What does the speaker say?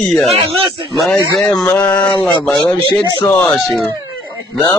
Mas é mala, mas vai cheio de sorte. Na